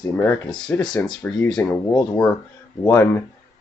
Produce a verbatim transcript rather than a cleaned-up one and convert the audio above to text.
The American citizens for using a World War One.